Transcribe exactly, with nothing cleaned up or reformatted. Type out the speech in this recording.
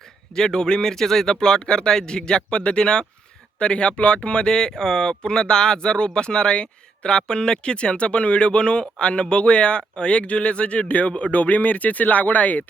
जे ढोबळी मिरचीचं इथं प्लॉट करतायत झिकझॅक पद्धतीनं. तर ह्या प्लॉटमध्ये अ, पूर्ण दहा हजार रोप बसणार आहे. तर आपण नक्कीच ह्यांचा पण व्हिडिओ बनवू आणि बघूया अ, एक जुलैचं जे ढोब ढोबळी मिरचीची लागवड आहे.